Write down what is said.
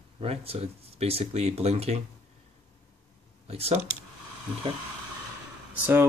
Right, so it's basically blinking like so. Okay. So